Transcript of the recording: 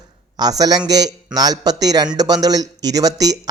അസലങ്കെ 42 പന്തുകളിൽ 20.